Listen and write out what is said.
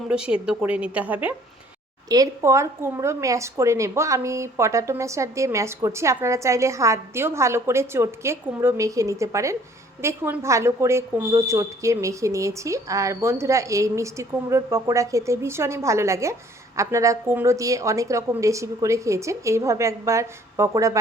কুমড়ো সেদ্ধ করে নিতে হবে। এরপর কুমড়ো ম্যাশ করে নেব। আমি পটাটো ম্যাশার দিয়ে ম্যাশ করছি, আপনারা চাইলে হাত দিয়েও ভালো করে চটকে কুমড়ো মেখে নিতে পারেন। দেখুন ভালো করে কুমড়ো চটকে মেখে নিয়েছি। আর বন্ধুরা, এই মিষ্টি কুমড়োর পকোড়া খেতে ভীষণই ভালো লাগে। আপনারা কুমড়ো দিয়ে অনেক রকম রেসিপি করে খেয়েছেন, এইভাবে একবার পকোড়া।